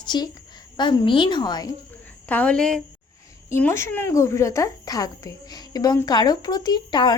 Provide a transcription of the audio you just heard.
বা মিন হয়, তাহলে ইমোশনাল গভীরতা থাকবে এবং কারো প্রতি টান।